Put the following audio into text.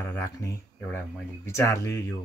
राख्ने एउटा मैले विचारले यो।